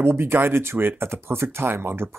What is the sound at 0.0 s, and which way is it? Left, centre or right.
Speech, right.